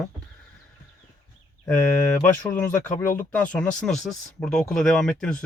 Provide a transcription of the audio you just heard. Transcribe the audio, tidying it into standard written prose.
Başvurduğunuzda kabul olduktan sonra sınırsız. Burada okula devam ettiğiniz